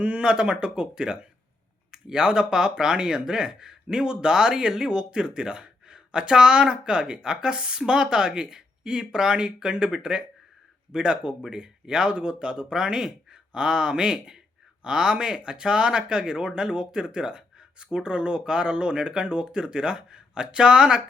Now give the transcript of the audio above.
ಉನ್ನತ ಮಟ್ಟಕ್ಕೆ ಹೋಗ್ತೀರ. ಯಾವುದಪ್ಪ ಪ್ರಾಣಿ ಅಂದರೆ, ನೀವು ದಾರಿಯಲ್ಲಿ ಹೋಗ್ತಿರ್ತೀರ, ಅಚಾನಕ್ಕಾಗಿ ಅಕಸ್ಮಾತಾಗಿ ಈ ಪ್ರಾಣಿ ಕಂಡುಬಿಟ್ರೆ ಬಿಡಕ್ಕೆ ಹೋಗ್ಬಿಡಿ. ಯಾವುದು ಗೊತ್ತಾ ಅದು ಪ್ರಾಣಿ? ಆಮೆ. ಆಮೆ ಅಚಾನಕ್ಕಾಗಿ ರೋಡ್ನಲ್ಲಿ ಹೋಗ್ತಿರ್ತೀರ, ಸ್ಕೂಟ್ರಲ್ಲೋ ಕಾರಲ್ಲೋ ನಡ್ಕೊಂಡು ಹೋಗ್ತಿರ್ತೀರ, ಅಚಾನಕ್.